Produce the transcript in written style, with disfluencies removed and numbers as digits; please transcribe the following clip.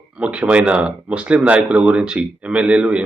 ముఖ్యమైన ముస్లిం నాయకుల గురించి, ఎమ్మెల్యేలు,